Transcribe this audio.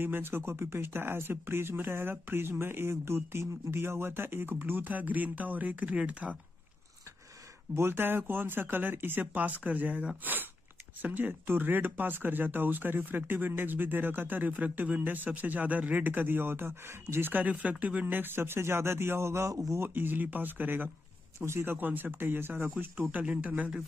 Mains का copy paste था। ऐसे प्रिज्म रहेगा, प्रिज्म में 1 2 3 दिया हुआ था, एक ब्लू था, ग्रीन था और एक रेड था। बोलता है कौन सा कलर इसे पास कर जाएगा, समझे? तो रेड पास कर जाता है। उसका रिफ्रैक्टिव इंडेक्स भी दे रखा था, रिफ्रैक्टिव इंडेक्स सबसे ज्यादा रेड का दिया होता, जिसका रिफ्रैक्टिव इंडेक्स सबसे ज्यादा दिया होगा वो इजीली पास करेगा। उसी का कॉन्सेप्ट है ये सारा कुछ, टोटल इंटरनल।